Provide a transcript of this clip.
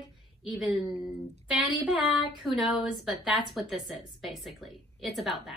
even fanny pack, who knows, but that's what this is, basically. It's about that.